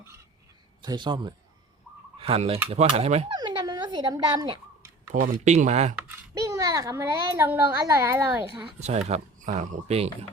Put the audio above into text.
ใช้ซ่อมเนี่ยหั่นเลย เดี๋ยวพ่อหั่นให้ไหม มันดำมันสีดำๆเนี่ย เพราะว่ามันปิ้งมา ปิ้งมาเหรอคะมันได้ลองๆอร่อยอร่อยค่ะ ใช่ครับ หมูปิ้ง